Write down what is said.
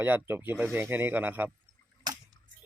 อนุญาตจบคลิปไปเพียงแค่นี้ก่อนนะครับ